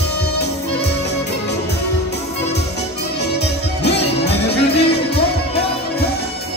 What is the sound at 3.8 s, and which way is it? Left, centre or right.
Music, left.